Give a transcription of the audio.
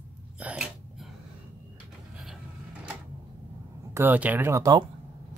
Cơ chạy rất là tốt.